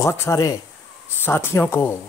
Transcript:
बहुत सारे साथियों को।